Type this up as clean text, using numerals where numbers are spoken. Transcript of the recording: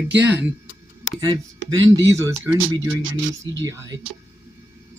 Again, if Vin Diesel is going to be doing any CGI.